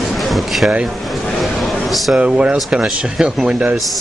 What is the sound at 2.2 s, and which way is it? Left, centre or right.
Speech, centre.